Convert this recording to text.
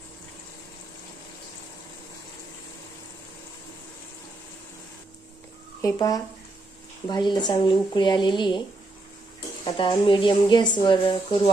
हे पहा, भाजीला चांगली उकळी आलेली आहे. आता मीडियम गॅसवर करू.